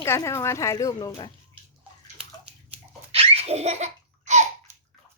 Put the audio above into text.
ก่อนให้มาถ่ายรูปหนูก่อน